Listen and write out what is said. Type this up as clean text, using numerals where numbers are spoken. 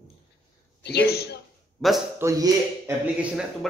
ठीक है, बस तो ये एप्लीकेशन है। तो।